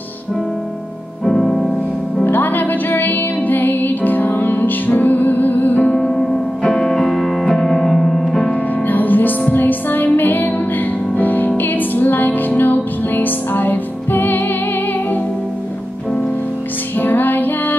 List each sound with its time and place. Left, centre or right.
1.2 s music: centre
2.2 s music: left
5.9 s music: centre
7.4 s piano: centre
8.8 s music: left
17.0 s music: left